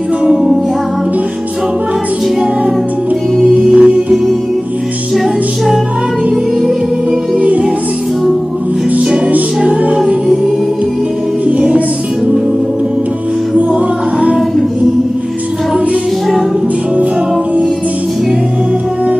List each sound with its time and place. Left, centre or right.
0.2 s music: right
3.4 s music: right
7.3 s music: right
8.9 s music: right
9.9 s music: right
13.6 s music: right